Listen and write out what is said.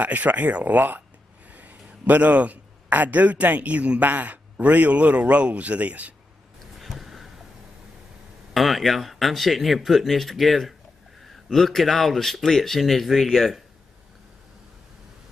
It's right here a lot. But I do think you can buy real little rolls of this. All right, y'all. I'm sitting here putting this together. Look at all the splits in this video.